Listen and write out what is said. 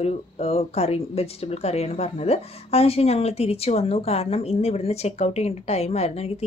ഒരു കറി, വെജിറ്റബിൾ കറിയാണ് പറഞ്ഞത്. അതിനുശേഷം ഞങ്ങൾ തിരിച്ചു വന്നു. കാരണം ഇന്ന് ഇവിടുന്ന് ചെക്കൗട്ട് ചെയ്യേണ്ട ടൈമായിരുന്നു. എനിക്ക്.